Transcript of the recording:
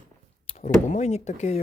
Рукомойник такий.